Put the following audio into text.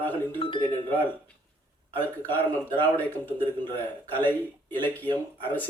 நின்றிருக்கிறேன் என்றால் அதற்கு காரணம் திராவிட இயக்கம் தந்திருக்கின்ற கலை, இலக்கியம், அரசியல்.